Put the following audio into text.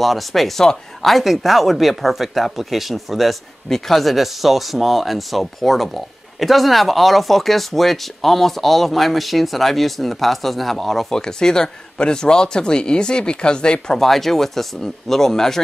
Lot of space. So I think that would be a perfect application for this because it is so small and so portable. It doesn't have autofocus, which almost all of my machines that I've used in the past doesn't have autofocus either, but it's relatively easy because they provide you with this little measuring